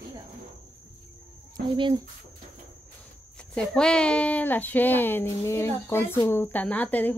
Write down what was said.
Ahí viene. Se fue la Jenny, miren, con su tanate, dijo.